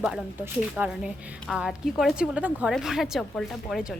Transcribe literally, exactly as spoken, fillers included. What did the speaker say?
বাড়ন্ত, সেই কারণে। আর কি করেছি বলো তো, ঘরে পরার চপ্পলটা পরে চলে।